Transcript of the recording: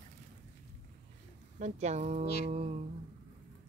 ロンちゃん。